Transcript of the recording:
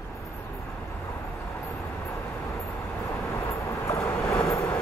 (no speech)